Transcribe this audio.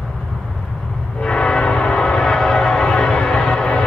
(no speech)